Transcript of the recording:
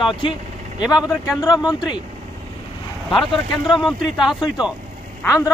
ଅଛି। ଏ ବାବଦରେ କେନ୍ଦ୍ରମନ୍ତ୍ରୀ, ଭାରତର କେନ୍ଦ୍ରମନ୍ତ୍ରୀ, ତାହା ସହିତ ଆନ୍ଧ୍ର।